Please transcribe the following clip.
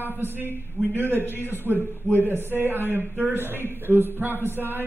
Prophecy. We knew that Jesus would say, "I am thirsty." It was prophesied.